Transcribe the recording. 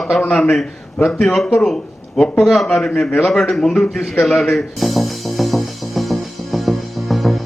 వాతావరణాన్ని ప్రతి ఒక్కరూ గొప్పగా మరి మీరు నిలబడి ముందుకు తీసుకెళ్ళాలి.